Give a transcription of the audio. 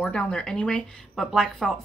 Down there anyway, but black felt.